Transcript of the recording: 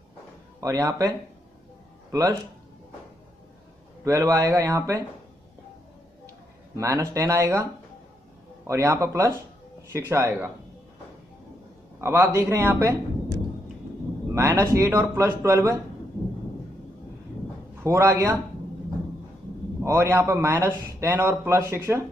और यहाँ पे प्लस 12 आएगा, यहाँ पे माइनस 10 आएगा और यहाँ पर प्लस 6 आएगा। अब आप देख रहे हैं यहाँ पे माइनस 8 और प्लस 12 4 आ गया और यहाँ पर माइनस 10 और प्लस 6।